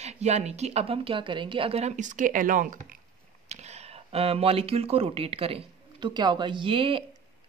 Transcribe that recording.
यानी कि अब हम क्या करेंगे, अगर हम इसके अलोंग मॉलिक्यूल को रोटेट करें तो क्या होगा, ये।